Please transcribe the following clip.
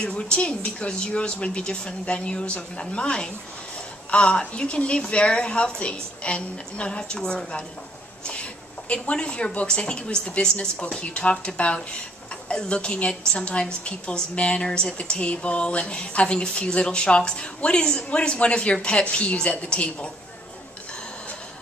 Routine, because yours will be different than yours or than mine. You can live very healthy and not have to worry about it. In one of your books, I think it was the business book, you talked about looking at sometimes people's manners at the table and having a few little shocks. What is one of your pet peeves at the table?